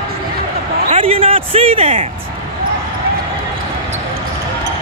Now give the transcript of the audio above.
How do you not see that?